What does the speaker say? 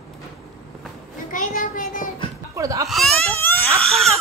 খাই দাও, খাই দাও। আপ করে দাও, আপ করে দাও তো, আপ করে দাও।